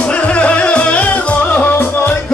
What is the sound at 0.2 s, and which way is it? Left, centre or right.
Music, left.